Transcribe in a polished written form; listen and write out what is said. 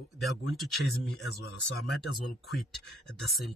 They are going to chase me as well. So I might as well quit at the same